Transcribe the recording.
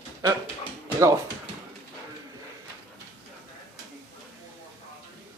Get off.